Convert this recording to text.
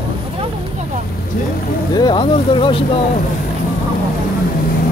예, 안으로 들어갑시다.